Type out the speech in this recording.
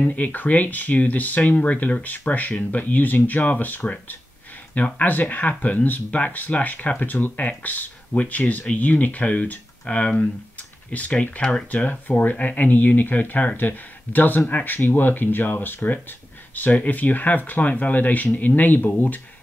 It creates you the same regular expression, but using JavaScript. Now, as it happens, backslash capital X, which is a Unicode escape character for any Unicode character, doesn't actually work in JavaScript. So if you have client validation enabled,